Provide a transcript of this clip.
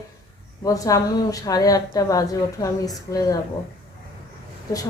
বলছে আম্মু 8:30 বাজে, ওঠো আমি স্কুলে যাব। তো।